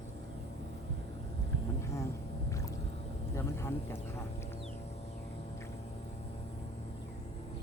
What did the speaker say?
มันห่าง เดี๋ยวมันทันกันค่ะ